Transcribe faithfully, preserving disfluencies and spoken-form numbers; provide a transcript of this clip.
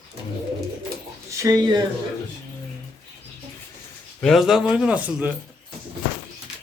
Şey e, Beyazların oyunu nasıldı?